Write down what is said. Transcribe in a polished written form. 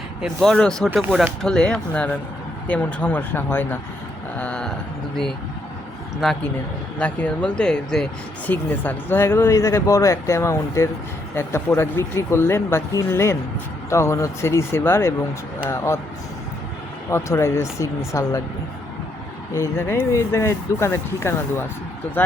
বড় ছোট প্রোডাক্ট হলে আপনার তেমন সমস্যা হয় না। যদি না কিনেন, না কিনেন বলতে যে সিগনেচার দেখা গেলো এই জায়গায় বড় একটা অ্যামাউন্টের একটা প্রোডাক্ট বিক্রি করলেন বা কিনলেন, তখন হচ্ছে রিসিভার এবং অথরাইজের সিগনেচার লাগবে। এই জায়গায় দোকানের ঠিকানা দেওয়া আছে। তো।